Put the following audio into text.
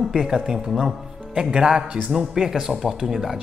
Não perca tempo não, é grátis, não perca essa oportunidade.